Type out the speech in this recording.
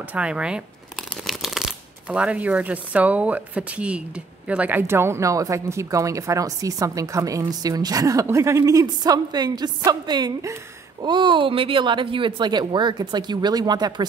Time, right? A lot of you are just so fatigued. You're like, I don't know if I can keep going if I don't see something come in soon, Jenna. Like, I need something, just something. Ooh, maybe a lot of you, it's like at work, it's like you really want that.